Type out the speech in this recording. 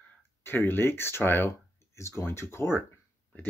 Kari Lake's trial is going to court.